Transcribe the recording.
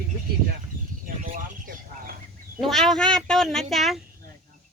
พิจิตรอะเนี่ยเมื่อวานเก็บขา หนูเอา5 ต้นนะจ๊ะ ได้ครับ